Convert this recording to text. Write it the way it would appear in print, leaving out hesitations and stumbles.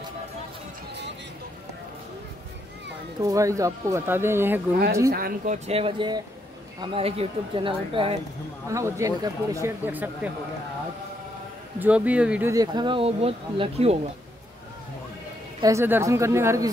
तो गाइस आपको बता दें, ये है गुरुजी। शाम को 6 बजे हमारे यूट्यूब चैनल पे उज्जैन का पूरे शहर देख सकते हो। जो भी ये वीडियो देखेगा वो बहुत लकी होगा। ऐसे दर्शन करने हर किसी।